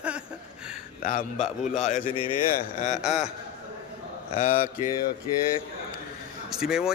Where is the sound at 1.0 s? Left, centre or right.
Left.